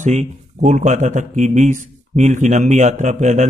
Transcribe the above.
से कोलकाता तक की 20 मील की लंबी यात्रा पैदल।